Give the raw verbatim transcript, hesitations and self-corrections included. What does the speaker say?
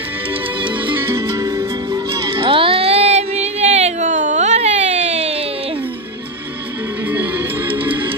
¡Ole, mi Diego! ¡Ole!